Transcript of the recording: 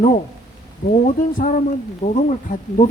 모든 사람은 노동을